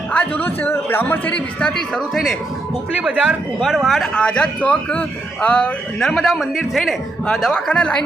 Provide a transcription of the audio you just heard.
આ જુલુસ બ્રાહ્મણ શેરી વિસ્તારથી શરૂ થઈને ઉપલી બજાર, કુંભારવાડ, આઝાદ ચોક, નર્મદા મંદિર થઈને દવાખાના લાઈન.